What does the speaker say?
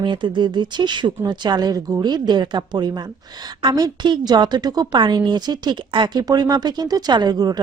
আমি এতে দিয়ে দিচ্ছি শুকনো চালের গুঁড়ি 1.5 কাপ পরিমাণ। আমি ঠিক যতটুকু পানি নিয়েছি ঠিক একই পরিমাপে কিন্তু চালের গুঁড়োটা।